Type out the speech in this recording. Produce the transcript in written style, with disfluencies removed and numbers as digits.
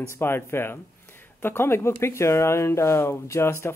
Inspired film. The comic book picture aren't just